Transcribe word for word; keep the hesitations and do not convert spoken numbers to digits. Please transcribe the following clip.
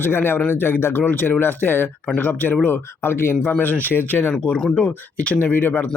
కానీ ఎవరైనా దగ్గర వాళ్ళు చెరువులు వేస్తే పండుకప్పు చెరువులు వాళ్ళకి ఇన్ఫర్మేషన్ షేర్ చేయండి అని కోరుకుంటూ ఈ చిన్న వీడియో పెడుతున్నాను.